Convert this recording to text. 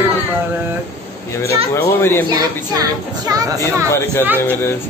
मुबारक। ये मेरे अब्बू है, वो मेरी अम्मी है पीछे। ईद मुबारक कर रहे हैं मेरे।